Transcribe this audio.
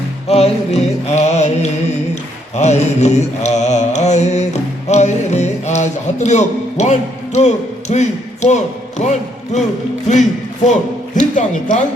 আয় রে আয়, আয় রে আয়, আয় রে আয়। হাততালি হোক। 1 2 3 4, 1 2 3 4। ধিতাং তাং।